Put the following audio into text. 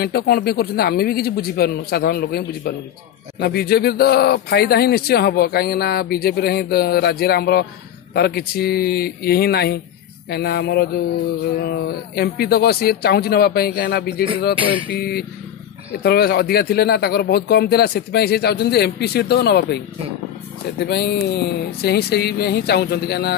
ମେଣ୍ଟ କ'ଣ ପାଇଁ କରୁଛନ୍ତି ଆମେ ବି କିଛି ବୁଝିପାରୁନୁ, ସାଧାରଣ ଲୋକ ହିଁ ବୁଝିପାରୁନୁ କିଛି। ନା, ବିଜେପିର ତ ଫାଇଦା ହିଁ ନିଶ୍ଚୟ ହେବ, କାହିଁକିନା ବିଜେପିରେ ହିଁ ରାଜ୍ୟରେ ଆମର ତାର କିଛି ଇଏ ହିଁ ନାହିଁ। କାହିଁକିନା ଆମର ଯେଉଁ MP ତକ ସିଏ ଚାହୁଁଛି ନେବା ପାଇଁ, କାହିଁକିନା ବିଜେଡ଼ିର ତ MP ଏଥର ଅଧିକା ଥିଲେ ନା, ତାଙ୍କର ବହୁତ କମ୍ ଥିଲା, ସେଥିପାଇଁ ସେ ଚାହୁଁଛନ୍ତି MP seat ତକ ନେବା ପାଇଁ। ସେଥିପାଇଁ ସେ ହିଁ ସେଇ ହିଁ ଚାହୁଁଛନ୍ତି, କାହିଁକିନା।